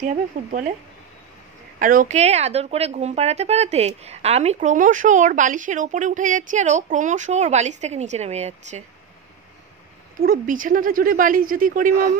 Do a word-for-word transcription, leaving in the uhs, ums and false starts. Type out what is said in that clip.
হবে ফুটবলে। আর ওকে আদর করে ঘুম পাড়াতে পাড়াতে আমি ক্রমশ ওর বালিশের ওপরে উঠে যাচ্ছি, আর ও ক্রমশ ওর বালিশ থেকে নিচে নেমে যাচ্ছে। পুরো বিছানাটা জুড়ে বালিশ যদি করি মাম্মা।